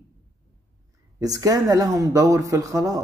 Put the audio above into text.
إذ كان لهم دور في الخلاص.